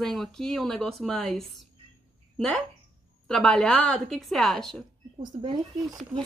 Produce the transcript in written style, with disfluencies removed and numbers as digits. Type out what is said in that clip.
Aqui, um negócio mais, né? Trabalhado, o que que você acha? O custo-benefício.